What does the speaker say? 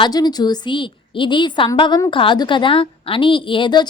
రాజును చూసి ఇది సంభవం కాదు కదా అని ఏదో.